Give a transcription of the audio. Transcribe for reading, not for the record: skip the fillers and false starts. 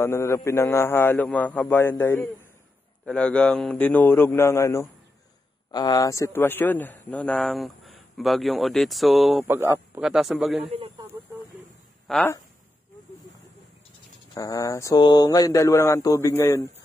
Ano na pinangahalo mga kabayan dahil talagang dinurog ng sitwasyon, no, ng bagyong Odette. So pagkatapos ng bagyong, ha? So ngayon dahil wala nga tubig ngayon.